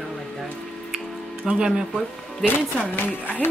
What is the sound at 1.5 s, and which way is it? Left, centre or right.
Speech, centre.